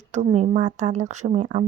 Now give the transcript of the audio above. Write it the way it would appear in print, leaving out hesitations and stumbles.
तुम्ही माता लक्ष्मी.